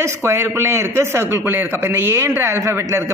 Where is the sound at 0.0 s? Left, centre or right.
Right.